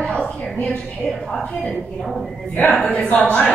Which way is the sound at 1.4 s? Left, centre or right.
Left.